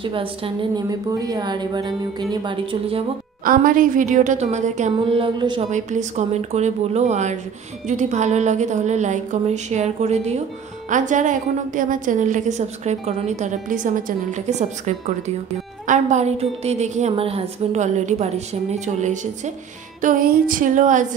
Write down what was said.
বাস স্ট্যান্ডে নেমে পড়ি, আর এবার আমি ওকে নিয়ে বাড়ি চলে যাব। আমার এই ভিডিওটা তোমাদের কেমন লাগলো সবাই প্লিজ কমেন্ট করে বলো, আর যদি ভালো লাগে তাহলে like comment share করে দিও। আর যারা এখন অবধি আমার চ্যানেলটাকে সাবস্ক্রাইব করোনি তারা প্লিজ আমার চ্যানেলটাকে সাবস্ক্রাইব করে দিও। আর বাড়ি ঢুকতেই দেখি আমার হাজব্যান্ড অলরেডি বাড়ির সামনে চলে এসেছে। তো এই ছিল আজ।